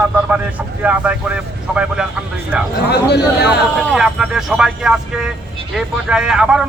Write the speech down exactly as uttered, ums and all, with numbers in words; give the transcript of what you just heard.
দরবারে শুকরিয়া আদায় করে সবাই বলে আলহামদুলিল্লাহ। প্রিয় উপস্থিতি, আপনাদের সবাইকে আজকে এই পর্যায়ে আবারও।